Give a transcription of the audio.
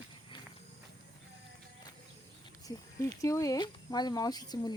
ही चिऊ आहे, माझ्या मावशीची मुलगी.